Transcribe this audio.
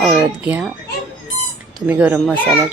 हळद घ्या, तुम्ही गरम मसाला.